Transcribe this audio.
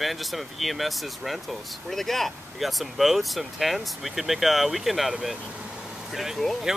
Advantage of some of EMS's rentals. What do they got? We got some boats, some tents. We could make a weekend out of it. Pretty cool. Here.